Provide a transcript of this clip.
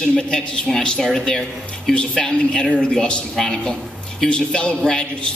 Cinema Texas when I started there. He was a founding editor of the Austin Chronicle. He was a fellow graduate